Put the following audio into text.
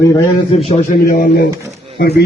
YSRCP social media వాళ్ళు, మరి.